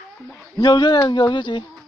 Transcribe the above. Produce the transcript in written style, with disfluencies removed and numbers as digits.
Nhiều chưa, nhiều chưa chị?